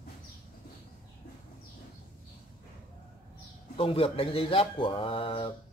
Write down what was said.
Công việc đánh giấy giáp của